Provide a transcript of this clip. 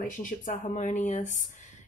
Relationships are harmonious.